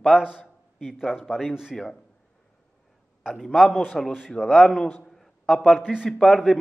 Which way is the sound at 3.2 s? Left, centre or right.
Centre.